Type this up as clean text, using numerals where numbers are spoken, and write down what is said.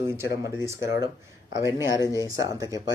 చూపించడం, మళ్ళీ తీసుకురావడం అవన్నీ అరేంజ్ చేయిస్తా. అంత కెపాసిటీ.